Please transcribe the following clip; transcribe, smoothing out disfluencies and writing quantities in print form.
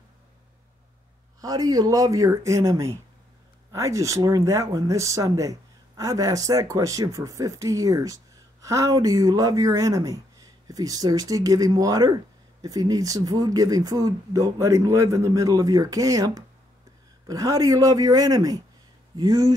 How do you love your enemy? I just learned that one this Sunday. I've asked that question for 50 years. How do you love your enemy? If he's thirsty, give him water. If he needs some food, give him food. Don't let him live in the middle of your camp. But how do you love your enemy? You